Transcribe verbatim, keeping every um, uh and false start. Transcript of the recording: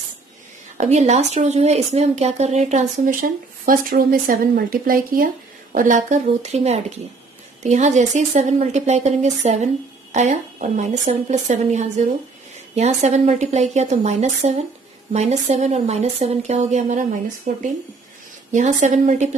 अब ये last row जो है इसमें हम क्या कर रहे हैं transformation, first row में सेवन मल्टीप्लाई किया और लाकर रो थ्री में ऐड किया। तो यहाँ जैसे ही सेवन मल्टीप्लाई करेंगे सेवन आया और minus seven plus seven यहाँ जीरो, यहाँ सेवन मल्टीप्लाई किया तो minus seven, minus seven और माइनस सेवन क्या हो गया हमारा माइनस फोर्टीन। यहाँ सेवन मल्टीप्लाई।